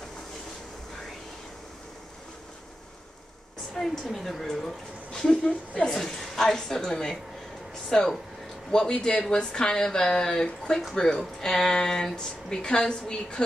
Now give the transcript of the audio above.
Explain to me the roux. Yes, I certainly may. So what we did was kind of a quick roux, and because we cooked